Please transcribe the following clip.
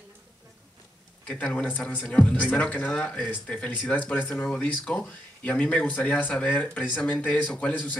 ¿Qué tal? Buenas tardes, señor. Primero que nada, felicidades por este nuevo disco. Y a mí me gustaría saber precisamente eso, cuál es su